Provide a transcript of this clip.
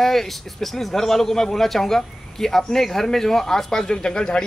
Specially इस घर वालों को मैं बोलना चाहूँगा कि अपने घर में जो है आसपास जो जंगल झाड़ी।